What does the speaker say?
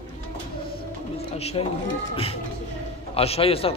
Biz aşağı inelim. Aşağı yasak.